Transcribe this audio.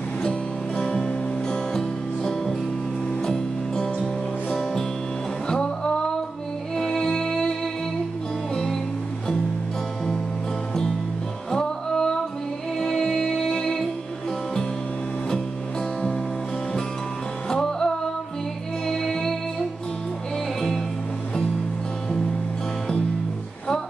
Hold me, hold me, hold me.